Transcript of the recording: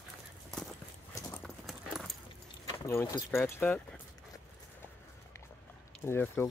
You want me to scratch that? Yeah, feel.